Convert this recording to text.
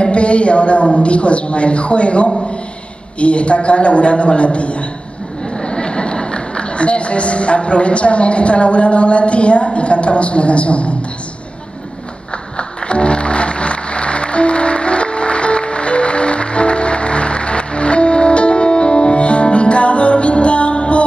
EP y ahora un disco que se llama El Juego, y está acá laburando con la tía. Entonces aprovechamos que está laburando con la tía y cantamos una canción juntas. Nunca dormí tan